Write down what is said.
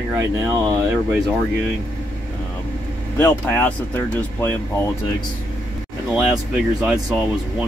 Right now, everybody's arguing. They'll pass it. They're just playing politics. And the last figures I saw was 1.